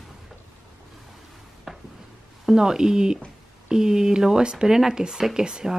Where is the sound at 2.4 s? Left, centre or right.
Centre.